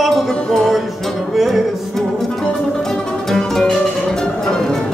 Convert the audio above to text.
Logo depois adormeço.